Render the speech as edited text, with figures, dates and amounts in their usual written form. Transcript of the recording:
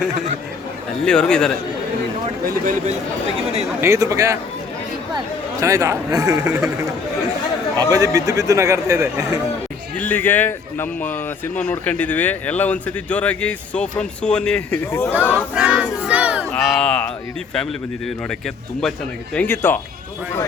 ಅಲ್ಲಿವರೆಗೂ ಇದ್ದಾರೆ. ಹೆಂಗಿತ್ತು ಪಕ್ಕ? ಚೆನ್ನಾಯ್ತಾ? ಅಪ್ಪಾಜಿ ಬಿದ್ದು ಬಿದ್ದು ನಗಾಡ್ತಾ ಇದೆ. ಇಲ್ಲಿಗೆ ನಮ್ಮ ಸಿನಿಮಾ ನೋಡ್ಕೊಂಡಿದ್ವಿ ಎಲ್ಲ. ಒಂದ್ಸತಿ ಜೋರಾಗಿ ಸೋ ಫ್ರಮ್ ಸೂ ಅನ್ನಿ. ಇಡೀ ಫ್ಯಾಮಿಲಿ ಬಂದಿದ್ದೀವಿ ನೋಡೋಕ್ಕೆ. ತುಂಬ ಚೆನ್ನಾಗಿತ್ತು. ಹೆಂಗಿತ್ತು?